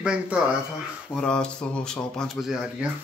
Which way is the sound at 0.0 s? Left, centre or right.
Centre.